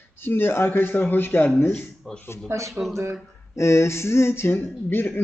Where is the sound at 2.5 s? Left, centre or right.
Right.